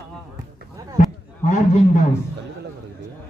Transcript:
Arjun boys.